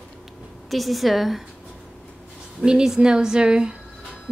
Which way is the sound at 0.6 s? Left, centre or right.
Centre.